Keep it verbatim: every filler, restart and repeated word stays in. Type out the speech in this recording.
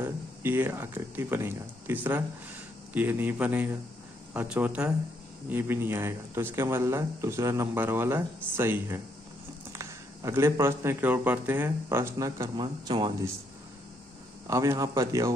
ये आकृति बनेगा, तीसरा ये नहीं बनेगा और चौथा ये भी नहीं आएगा। तो इसका मतलब दूसरा नंबर वाला सही है। अगले प्रश्न की ओर बढ़ते हैं, प्रश्न क्रमांक चौवालीस। अब यहाँ पर दिया हुआ।